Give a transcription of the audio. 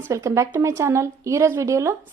Welcome back to my channel. ఈరోజు వీడియోలో